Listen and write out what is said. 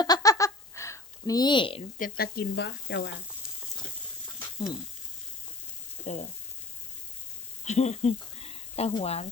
นี่เป็นตากินบ่เจ้าว่า เออ ตาหัว